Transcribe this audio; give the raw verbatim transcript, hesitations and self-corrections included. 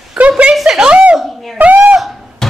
Go, Grayson! Oh! Oh!